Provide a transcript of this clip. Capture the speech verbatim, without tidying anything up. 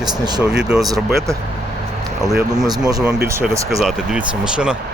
Якіснішого відео зробити, але я думаю, зможу вам більше розказати. Дивіться, машина.